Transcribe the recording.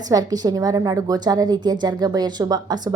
వారికి శనివారం నాడు గోచార రీత్యా జరగబోయే శుభ అశుభ.